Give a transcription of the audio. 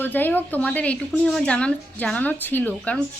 তো যাই হোক, তোমাদের এইটুকুনি আমার জানানোর ছিল, কারণ।